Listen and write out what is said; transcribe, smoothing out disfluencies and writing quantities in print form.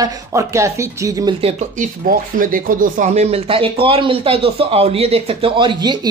और कैसी चीज मिलती है। तो इस बॉक्स में देखो दोस्तों हमें मिलता है एक और मिलता है दोस्तों आउल, ये देख सकते हो। और ये